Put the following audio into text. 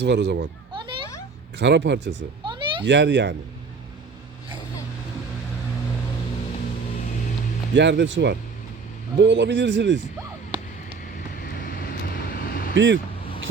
Var o zaman. O ne? Kara parçası. O ne? Yer yani. Yerde su var. Boğulabilirsiniz. 1,